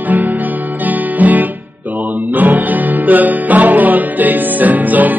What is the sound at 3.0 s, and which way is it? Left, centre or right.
Music, right.